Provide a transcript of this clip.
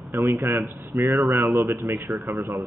And we can kind of smear it around a little bit to make sure it covers all the